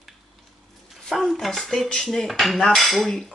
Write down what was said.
Fantastyczny napój.